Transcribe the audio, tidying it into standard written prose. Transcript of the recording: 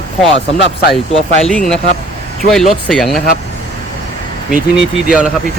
Port สำหรับใส่ตัว fairing นะครับ ช่วยลดเสียงนะครับ มีที่นี่ที่เดียวนะครับที่